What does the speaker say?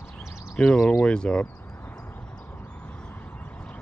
Get a little ways up.